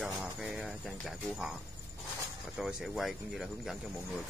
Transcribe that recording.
Cho cái trang trại của họ, và tôi sẽ quay cũng như là hướng dẫn cho mọi người.